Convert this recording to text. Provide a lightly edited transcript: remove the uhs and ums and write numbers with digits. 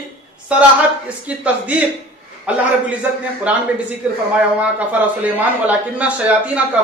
सराहत, इसकी तस्दीक अल्लाह रब्बुल इज़्ज़त ने कुरान में भी जिक्र फरमाया, वमा कफ़र सुलेमान वलाकिन्ना शयातीना।